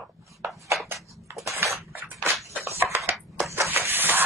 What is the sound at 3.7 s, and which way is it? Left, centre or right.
Shuffle, right.